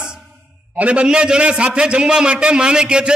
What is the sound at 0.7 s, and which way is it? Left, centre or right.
A man's voice, right.